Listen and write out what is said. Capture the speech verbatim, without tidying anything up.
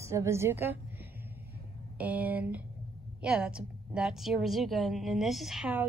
The bazooka, and yeah, that's that's your bazooka, and, and this is how.